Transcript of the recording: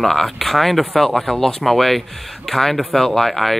I kind of felt like I lost my way, kind of felt like I